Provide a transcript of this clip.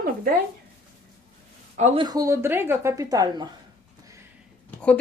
День, але холодрига капітальна.